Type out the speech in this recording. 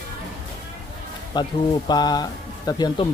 ปลาทูปลาตะเพียนต้ม